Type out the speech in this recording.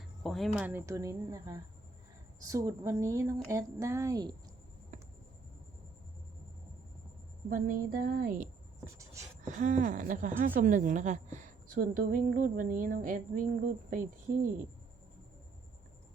ขอให้มาในตัวนี้นะคะ สูตรวันนี้น้องแอดได้ วันนี้ได้5นะคะ5กับ1นะคะ ส่วนตัววิ่งรูดวันนี้น้องแอดวิ่งรูดไปที่